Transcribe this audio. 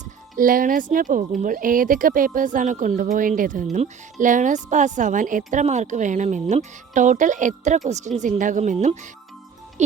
ലേണേഴ്സിന് പോകുമ്പോൾ ഏതൊക്കെ പേപ്പേഴ്സാണ് കൊണ്ടുപോകേണ്ടതെന്നും ലേണേഴ്സ് പാസ്സാവാൻ എത്ര മാർക്ക് വേണമെന്നും ടോട്ടൽ എത്ര ക്വസ്റ്റ്യൻസ് ഉണ്ടാകുമെന്നും.